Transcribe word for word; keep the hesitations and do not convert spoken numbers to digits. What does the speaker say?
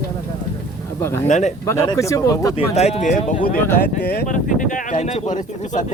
बघा. नाही नाही नाही, नाही, ते बघा कसे बोलतात बघू देतायत ते, बघू देतायत ते. परिस्थिती काय आम्ही नाही बोलू. त्यांची परिस्थिती सध्या.